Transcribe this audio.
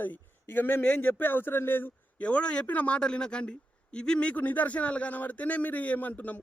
ఇక మేము ఏం చెప్పే అవసరం లేదు. ఎవడో చెప్పిన మాటలు వినకండి. ఇవి మీకు నిదర్శనాలు కనబడితేనే మీరు ఏమంటున్నాము.